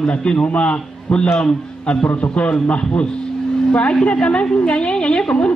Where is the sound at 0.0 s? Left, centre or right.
Left.